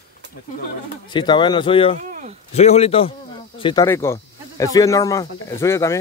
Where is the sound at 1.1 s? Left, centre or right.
Centre.